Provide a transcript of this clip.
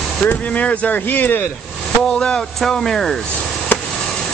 Rear view mirrors are heated, fold out tow mirrors.